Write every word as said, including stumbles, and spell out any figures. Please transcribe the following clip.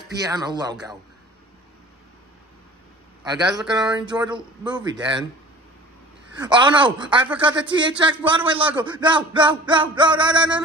Piano logo. I guys are gonna enjoy the movie then. Oh no! I forgot the T H X Broadway logo! No, no, no, no, no, no, no,